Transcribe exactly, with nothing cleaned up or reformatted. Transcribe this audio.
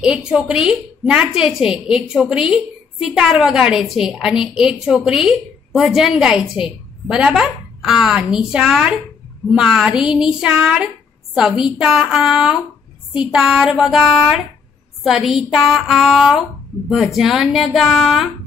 એક છોકરી નાચે છે, એક છોકરી સિતાર વગાડે છે અને એક છોકરી ભજન ગાય છે, બરાબર? આ નિશાળ મારી નિશાળ, સવિતા આવ સિતાર વગાડ, સરિતા આવ ભજન ગા.